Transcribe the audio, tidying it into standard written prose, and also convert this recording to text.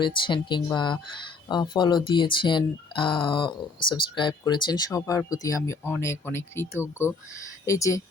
করেছেন কিংবা ফলো দিয়েছেন, সাবস্ক্রাইব করেছেন, সবার প্রতি আমি অনেক অনেক কৃতজ্ঞ। এই যে।